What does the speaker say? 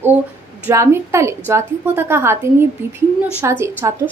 ও ড্রামের তালে জাতীয় পতাকা হাতে নিয়ে বিভিন্ন সাজে ছাত্র।